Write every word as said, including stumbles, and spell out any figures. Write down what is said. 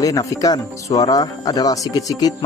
Nafikan, suara adalah sikit-sikit.